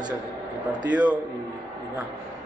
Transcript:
El partido y nada.